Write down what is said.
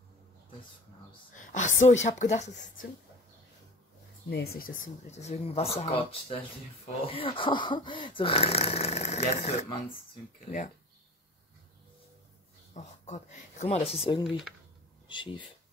Das von außen. Ach so, ich habe gedacht, das ist Zünd. Nee, ist nicht das Zündgerät, das ist irgendein Wasserhahn. Oh Gott, stell dir vor. So. Jetzt hört man es Zündgerät. Ja. Ach Gott. Guck mal, das ist irgendwie schief.